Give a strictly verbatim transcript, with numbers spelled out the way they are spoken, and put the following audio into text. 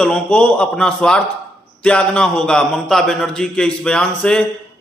दलों को अपना स्वार्थ त्यागना होगा। ममता बनर्जी के इस बयान से।